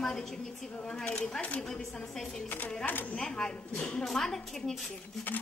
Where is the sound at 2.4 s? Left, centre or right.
Left.